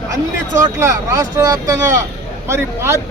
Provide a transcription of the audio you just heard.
అన్ని చోట్ల రాష్ట్ర వ్యాప్తంగా మరి.